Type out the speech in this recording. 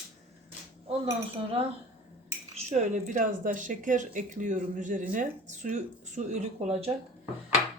Ondan sonra şöyle biraz da şeker ekliyorum üzerine. Su ılık olacak.